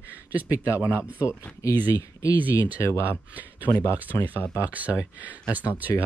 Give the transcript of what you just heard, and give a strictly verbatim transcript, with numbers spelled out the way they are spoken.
Just picked that one up, thought easy, easy into uh, twenty bucks, twenty-five bucks, so that's not too hard.